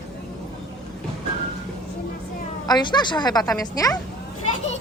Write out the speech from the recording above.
A już nasza chyba tam jest, nie?